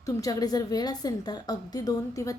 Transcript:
तुमच्याकडे जर वेळ असेल तर अगदी 2 किंवा